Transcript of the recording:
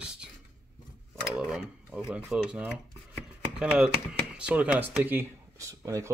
Just all of them open and close now. Kind of, sort of, kind of sticky when they close.